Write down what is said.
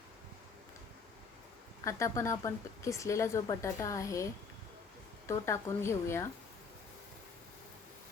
आता पण आपण किसलेला जो बटाटा आहे तो टाकून घेऊया.